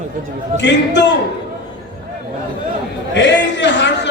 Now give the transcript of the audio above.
কিন্তু এই যে।